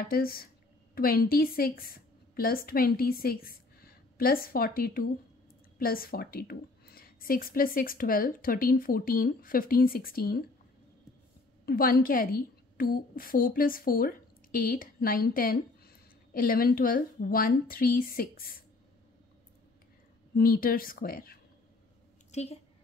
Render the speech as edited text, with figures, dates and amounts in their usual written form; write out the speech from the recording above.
That is 26 plus 26 plus 42 plus 42. 6 plus 6 12, 13 14 15 16, 1 carry, 2 4 plus 4 8 9 10 11 12 136 meter square. ठीक है।